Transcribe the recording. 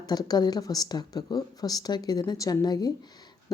ತರಕಾರಿ ಎಲ್ಲ ಫಸ್ಟ್ ಹಾಕಬೇಕು. ಫಸ್ಟ್ ಹಾಕಿ ಇದನ್ನು ಚೆನ್ನಾಗಿ.